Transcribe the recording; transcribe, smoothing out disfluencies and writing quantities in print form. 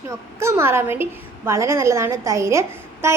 ഒക്കെ മാറാൻ വേണ്ടി വളരെ നല്ലതാണ് തൈര്.